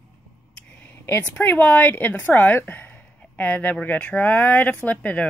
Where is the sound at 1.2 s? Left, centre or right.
Left.